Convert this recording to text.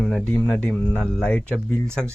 ना डीम ना डीम ना लाईटच्या बिल सांग.